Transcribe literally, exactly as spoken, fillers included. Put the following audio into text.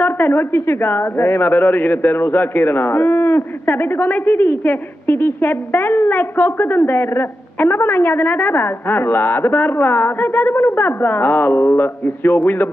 Torta e non ci case. Eh, ma però dice che te non sa che era nata. Mm, sapete come si dice? Si dice bella e cocco in terra. E ma poi mangiate una pasta. Parlate, parlate. E datemi un babà. Alla, il suo quinto.